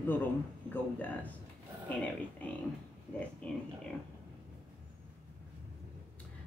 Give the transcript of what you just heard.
Little Goldust and everything that's in here.